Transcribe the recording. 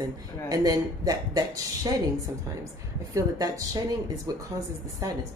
And then that shedding sometimes, I feel that that shedding is what causes the sadness.